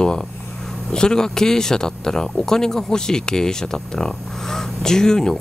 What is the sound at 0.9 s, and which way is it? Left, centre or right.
Speech, centre.